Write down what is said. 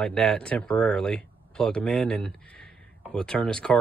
Like that temporarily. Plug them in and we'll turn this car.